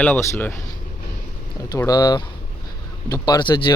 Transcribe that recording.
बसलो आहे थोडं दुपारचं.